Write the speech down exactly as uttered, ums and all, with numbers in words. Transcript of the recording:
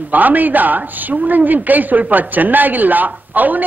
ಬಾಮೈದ ಶಿವನಂಜಿನ ಕೈ ಸ್ವಲ್ಪ ಚೆನ್ನಾಗಿಲ್ಲ, ಅವನೇ.